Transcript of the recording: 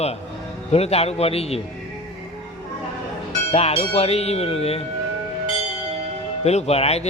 પેલું તારું પડી ગયું, તારું પડી ગયું. પેલું છે, પેલું ભરાય.